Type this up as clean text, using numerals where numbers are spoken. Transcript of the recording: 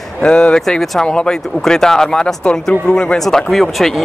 ve kterých by třeba mohla být ukrytá armáda Stormtrooperů nebo něco takového, protože